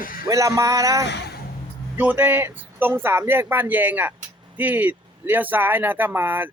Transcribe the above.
เวลามานะ อยู่ในตรงสามแยกบ้านแยงอ่ะ ที่เลี้ยวซ้ายนะถ้ามา